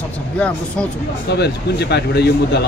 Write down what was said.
सक्छौँ। यो हाम्रो सोच हो। तपाईँहरू कुन चाहिँ पार्टीबाट यो मुद्दालाई?